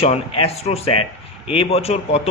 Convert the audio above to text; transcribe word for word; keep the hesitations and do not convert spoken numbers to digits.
অ্যাস্ট্রোস্যাট এ বছর কত?